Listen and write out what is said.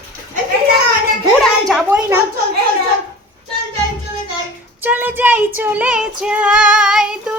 ধুর, আমি যাবোই না। চল চল চল চল যাই, চলে যাই। চলে যাই, চলে যাই।